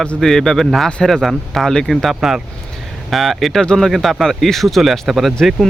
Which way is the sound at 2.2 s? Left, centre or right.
Centre.